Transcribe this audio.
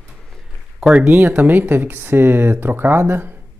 Cordinha também teve que ser trocada.